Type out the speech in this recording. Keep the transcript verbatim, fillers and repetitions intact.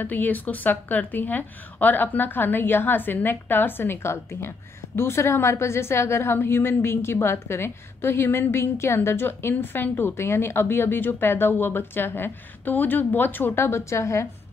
तो ये इसको सक करती हैं और अपना खाना यहाँ से नेक्टार से निकालती हैं। दूसरे हमारे पास जैसे अगर हम ह्यूमन बीइंग की बात करें तो ह्यूमन बीइंग के अंदर जो इन्फेंट होते हैं, यानी अभी अभी जो पैदा हुआ बच्चा है, तो वो जो बहुत छोटा बच्चा है।